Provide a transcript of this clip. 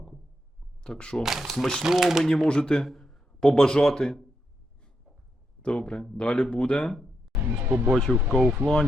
Так що смачного мені можете побажати. Добре, далі буде. Ось побачив в Kaufland.